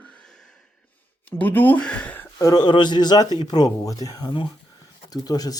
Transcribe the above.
Буду розрізати і пробувати. А ну, тут теж.